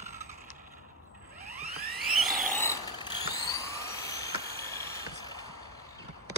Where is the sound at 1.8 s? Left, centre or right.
Right.